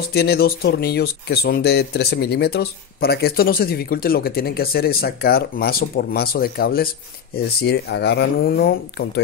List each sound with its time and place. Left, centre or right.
0.1 s speech: left